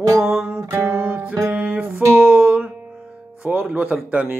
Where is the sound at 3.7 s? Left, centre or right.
Right.